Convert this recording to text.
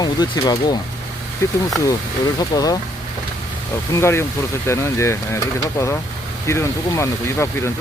우드칩하고 피트무스를 섞어서 분갈이 용도로 쓸 때는 이제 그렇게 섞어서 비료는 조금만 넣고 유박비료는.